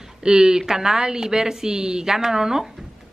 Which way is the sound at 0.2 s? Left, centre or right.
Right.